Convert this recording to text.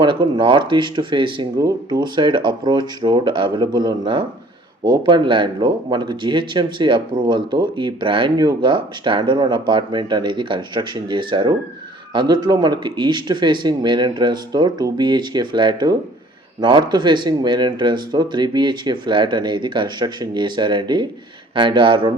మనకు north east facing, two side approach road available ఉన్న open ల్యాండ్లో మనకు జిహెచ్ఎంసి అప్రూవల్తో ఈ బ్రాండ్ న్యూగా స్టాండర్డ్ అపార్ట్మెంట్ అనేది కన్స్ట్రక్షన్ చేశారు. అందుట్లో మనకు east facing main ఎంట్రన్స్తో 2 BHK flat, north facing main ఎంట్రన్స్తో 3 BHK flat అనేది కన్స్ట్రక్షన్ చేశారండి. అండ్ ఆ రెండు.